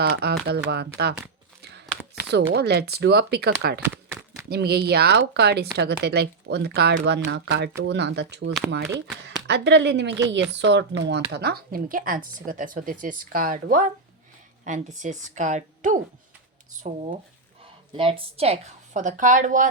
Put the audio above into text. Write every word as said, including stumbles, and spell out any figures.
ಆಗಲ್ವಾ ಅಂತ. So let's do a pick a card. ನಿಮಗೆ ಯಾವ ಕಾರ್ಡ್ ಇಷ್ಟ ಆಗುತ್ತೆ, ಲೈಕ್ ಒಂದು ಕಾರ್ಡ್ ಒನ್ನ, ಕಾರ್ಡ್ ಟೂನ ಅಂತ ಚೂಸ್ ಮಾಡಿ. ಅದರಲ್ಲಿ ನಿಮಗೆ S R no ಅಂತನ ನಿಮಗೆ ಆನ್ಸರ್ ಸಿಗುತ್ತೆ. So this is card one and this is card two. So let's check for the card one.